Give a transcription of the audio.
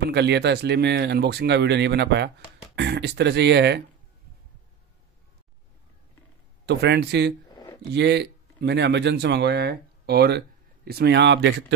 Open कर लिया था, इसलिए मैं अनबॉक्सिंग का वीडियो नहीं बना पाया। इस तरह से ये है। तो फ्रेंड्स, ये मैंने अमेजन से मंगवाया है और इसमें यहाँ आप देख सकते हो।